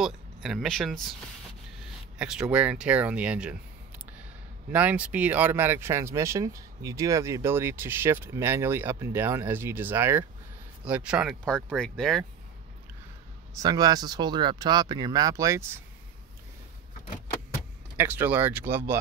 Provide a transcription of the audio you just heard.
And emissions, extra wear and tear on the engine. 9-speed automatic transmission. You do have the ability to shift manually up and down as you desire. Electronic park brake there. Sunglasses holder up top and your map lights. Extra large glove box.